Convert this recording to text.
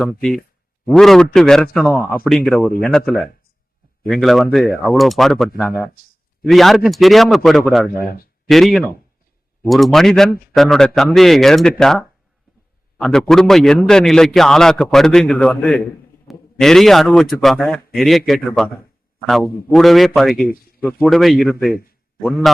சுமத்தி ஊரை விட்டு விரட்டணும் அப்படிங்கிற ஒரு எண்ணத்துல எங்களை வந்து அவ்வளவு பாடுபடுத்தினாங்க. இது யாருக்கும் தெரியாம போயிடக்கூடாதுங்க, தெரியணும். ஒரு மனிதன் தன்னோட தந்தையை இழந்துட்டா அந்த குடும்பம் எந்த நிலைக்கு ஆளாக்கப்படுதுங்கிறத வந்து நிறைய அனுபவிச்சிருப்பாங்க, நிறைய கேட்டிருப்பாங்க. ஆனா உங்க கூடவே பழகி உங்க கூடவே இருந்து ஒன்னா.